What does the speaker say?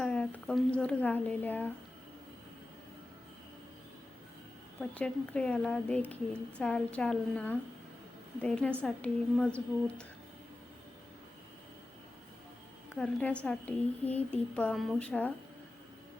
पावसाळ्यात कमजोर झालेल्या पचनक्रियेला देखील चालना देण्यासाठी, मजबूत करण्यासाठी ही दीपाअमावस्या.